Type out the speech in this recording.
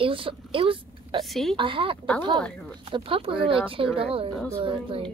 It was. See? I had the pump. The pump was like $10, but like.